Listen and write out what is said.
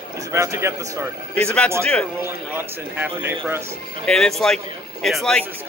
He's about to get the start. He's about to do it. Rolling rocks in half an A press. And it's like.